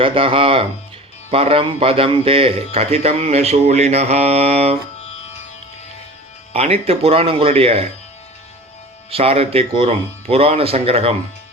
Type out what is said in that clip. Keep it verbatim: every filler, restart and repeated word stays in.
கதஹ பரம் பதம் தே கதிதம் ந சூலினஹ. அனைத்து புராணங்களுடைய சாரத்தை கூறும் புராண சங்கிரகம்.